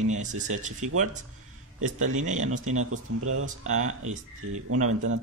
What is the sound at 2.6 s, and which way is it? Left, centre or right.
Speech, right.